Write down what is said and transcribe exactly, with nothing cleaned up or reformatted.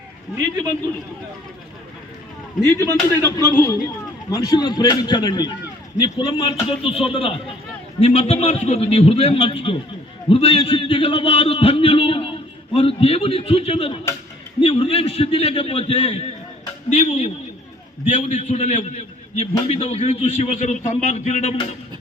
నీతిమంతుడు, నీతిమంతుడైన ప్రభు మనుషులను ప్రేమించాడండి. నీ కులం మార్చుకోవద్దు సోదరా, నీ మతం మార్చుకోవద్దు, నీ హృదయం మార్చుకో. హృదయ శుద్ధి గల వారు ధన్యులు, వారు దేవుని చూచెదరు. నీ హృదయం శుద్ధి లేకపోతే నీవు దేవుని చూడలేవు. ఈ భూమి మీద ఒకరిని చూసి ఒకరు తంబాకు తినడము.